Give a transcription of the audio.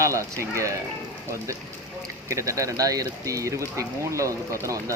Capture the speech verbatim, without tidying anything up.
நாள் ஆச்சு இங்கே வந்து. கிட்டத்தட்ட ரெண்டாயிரத்தி இருபத்தி மூணில் வந்து பார்த்தோன்னா வந்து.